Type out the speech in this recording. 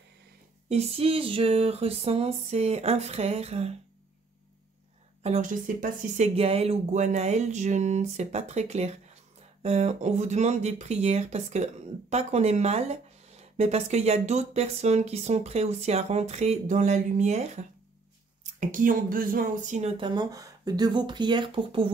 Ici, je ressens, c'est un frère. Alors, je ne sais pas si c'est Gaël ou Guanaël, je ne sais pas très clair. On vous demande des prières parce que, pas qu'on est mal, mais parce qu'il y a d'autres personnes qui sont prêtes aussi à rentrer dans la lumière, qui ont besoin aussi notamment de vos prières pour pouvoir.